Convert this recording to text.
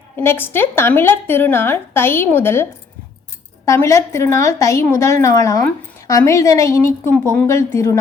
Next தமிழர் திருநாள் தை முதல் நாளாம் அமிழ்தென இனிக்கும் பொங்கல் திருநாள்.